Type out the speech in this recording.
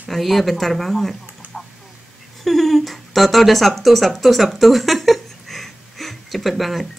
Ah, iya, bentar banget. Tahu-tahu udah Sabtu, Sabtu, Sabtu. Cepet banget.